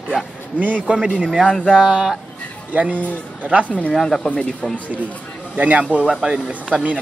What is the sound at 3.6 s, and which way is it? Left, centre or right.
Speech, left.